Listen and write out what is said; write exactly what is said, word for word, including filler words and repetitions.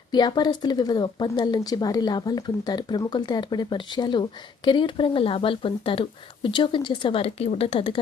వ్యాపారస్తులు వివిధ ఒప్పందాల నుంచి భారీ లాభాలు పొందుతారు. ప్రముఖులతో ఏర్పడే పరిచయాలు కెరీర్ పరంగా లాభాలు పొందుతారు. ఉద్యోగం చేసే వారికి ఉన్నత అధికారులు.